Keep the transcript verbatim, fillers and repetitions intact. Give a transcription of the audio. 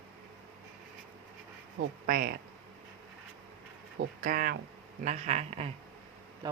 หกแปด หกเก้านะคะอ่ะ